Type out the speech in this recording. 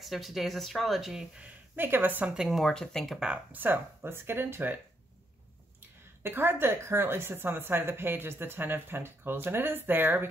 Of today's astrology may give us something more to think about. So let's get into it. The card that currently sits on the side of the page is the Ten of Pentacles, and it is there